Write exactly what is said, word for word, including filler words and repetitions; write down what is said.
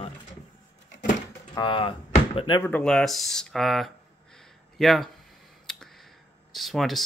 Uh, but nevertheless, uh, yeah, just wanted to